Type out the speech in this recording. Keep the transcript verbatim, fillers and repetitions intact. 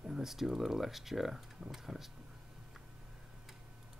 And let's do a little extra. We'll kind of